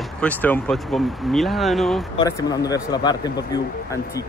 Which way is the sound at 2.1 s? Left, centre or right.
Centre.